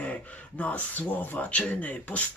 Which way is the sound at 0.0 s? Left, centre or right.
Left.